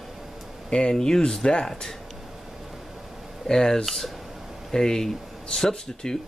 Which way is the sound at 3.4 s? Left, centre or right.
Centre.